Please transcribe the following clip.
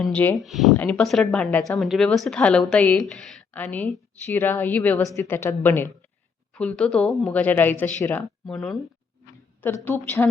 म्हणजे आणि पसरट भांड्याचा, म्हणजे व्यवस्थित हलवता येईल आणि शिराही व्यवस्थित त्याच्यात बनेल. फुलतो तो मुगाच्या डाळीचा शिरा म्हणून. तर तूप छान.